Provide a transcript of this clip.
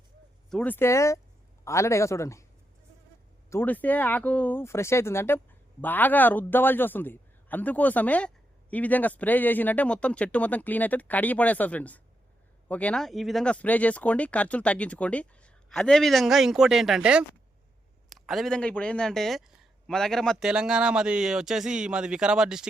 తుడిస్తే ఆల్రెడీగా చూడండి, తుడిస్తే ఆకు ఫ్రెష్ అవుతుంది, అంటే బాగా రుద్దవలసి వస్తుంది. అందుకోసమే ఈ విధంగా స్ప్రే చేసిందంటే మొత్తం చెట్టు మొత్తం క్లీన్ అవుతుంది, కడిగి పడేస్తుంది ఫ్రెండ్స్. ఓకేనా? ఈ విధంగా స్ప్రే చేసుకోండి, ఖర్చులు తగ్గించుకోండి. అదేవిధంగా ఇంకోటి ఏంటంటే, అదేవిధంగా ఇప్పుడు ఏంటంటే మా దగ్గర మా తెలంగాణ మాది వచ్చేసి మాది వికారాబాద్ డిస్టిక్.